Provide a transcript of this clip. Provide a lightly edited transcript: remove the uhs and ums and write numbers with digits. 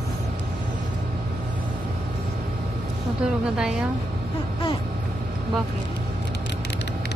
Matulog na tayo? Bakit?